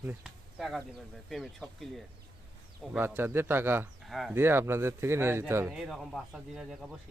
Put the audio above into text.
টাকা দিবেন ভাই, পেমেন্ট সব ক্লিয়ার। বাচ্চাদের টাকা দিয়ে আপনাদের থেকে নিয়ে যেতে হবে। এইরকম বাচ্চা দিলে দেখাবো।